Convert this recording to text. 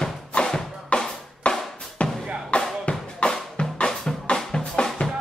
What you got? What was it? Oh, you shot?